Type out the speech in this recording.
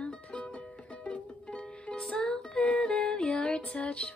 Something in your touch.